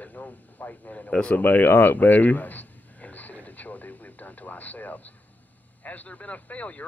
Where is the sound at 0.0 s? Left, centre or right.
Left.